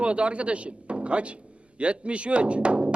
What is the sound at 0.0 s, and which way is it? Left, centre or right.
Speech, right.